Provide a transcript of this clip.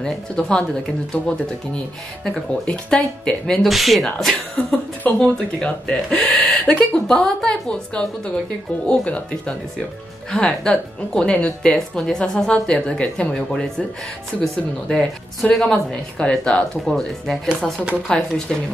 ね、ちょっとファンデだけ塗っとこうって時に、なんかこう液体ってめんどくせえなって思う時があって、結構バータイプを使うことが結構多くなってきたんですよ。はい。こうね、塗ってスポンジでさささっとやるだけで手も汚れずすぐ済むので、それがまずね、惹かれたところですね。じゃあ早速開封してみます。